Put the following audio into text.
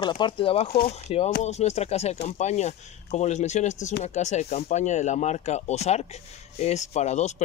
Por la parte de abajo llevamos nuestra casa de campaña. Como les mencioné, esta es una casa de campaña de la marca Ozark. Es para dos personas.